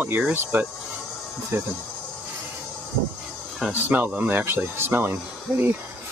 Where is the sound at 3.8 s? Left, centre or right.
Right.